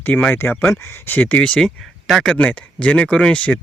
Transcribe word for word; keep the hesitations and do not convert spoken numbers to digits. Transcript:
ती माहिती आपण शेतीविषयी टाकत नाहीत, जेणेकरून शेत.